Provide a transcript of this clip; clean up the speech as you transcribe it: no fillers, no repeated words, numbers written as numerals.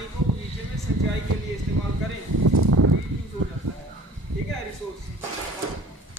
को बगीचे में सिंचाई के लिए इस्तेमाल करें तो रीयूज हो जाता है, ठीक है, रिसोर्स।